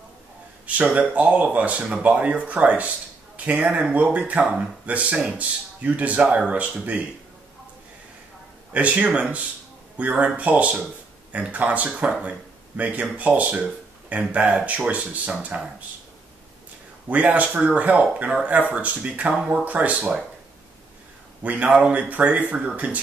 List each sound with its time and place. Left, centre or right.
0.9 s speech: centre
8.7 s speech: right
17.1 s speech: right
21.4 s speech: right